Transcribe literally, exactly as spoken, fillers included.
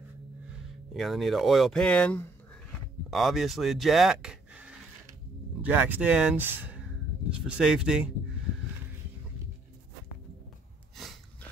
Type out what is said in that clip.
You're gonna need an oil pan, obviously a jack, jack stands, just for safety.